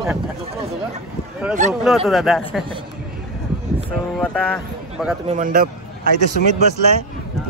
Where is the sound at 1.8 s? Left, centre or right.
Centre.